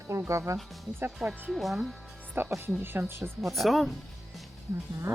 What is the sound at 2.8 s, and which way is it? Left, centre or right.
Speech, right.